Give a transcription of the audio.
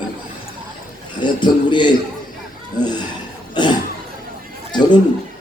하여튼 우리 저는.